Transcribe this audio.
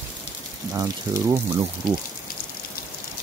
ដើមឈើរស់មនុស្សរស់។